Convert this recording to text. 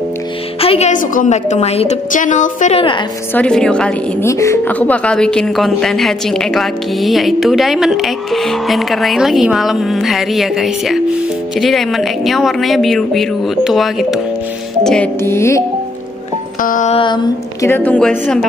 Hai guys, welcome back to my YouTube channel Fedora F. So di video kali ini aku bakal bikin konten hatching egg lagi, yaitu diamond egg. Dan karena ini lagi malam hari ya guys ya, jadi diamond eggnya warnanya biru-biru tua gitu. Jadi kita tunggu aja sampai